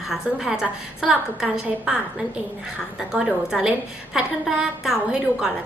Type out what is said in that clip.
คะซึ่งแพรจะสลับกับการใช้ปาดนั่นเองนะคะ แต่ก็เดี๋ยวจะเล่น pattern แรกเกาให้ดูก่อนละ